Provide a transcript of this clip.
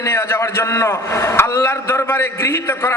নিয়ে যাওয়ার জন্য, আল্লাহর দরবারে গৃহীত করার।